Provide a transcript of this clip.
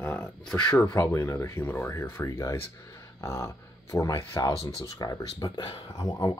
For sure, probably another humidor here for you guys for my 1,000 subscribers. But I